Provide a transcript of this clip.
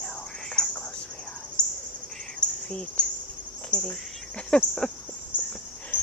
No, look how close we are. Feet, kitty.